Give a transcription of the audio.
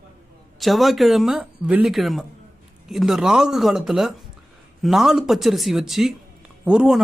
செவ்வாய்க்கிழமை வெள்ளிக்கிழமை இந்த ராகு காலத்தில் 4 பச்சரிசி வச்சு ஒரு.